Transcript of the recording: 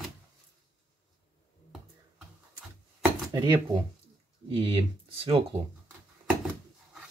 Репу и свеклу.